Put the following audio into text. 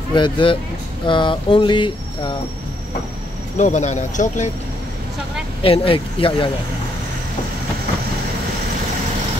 With only no banana, chocolate. Chocolate and egg. Yeah.